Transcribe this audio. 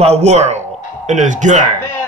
My world in this game.